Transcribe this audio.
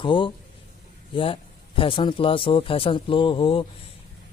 हो या fashion plus हो, फैशन प्रो हो।